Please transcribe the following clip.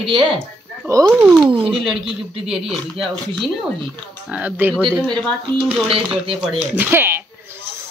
ओ मेरी लड़की गिफ्ट दे रही है तो क्या खुशी नहीं होगी? अब देखो, तो मेरे पास 3 जोड़े जूते पड़े हैं।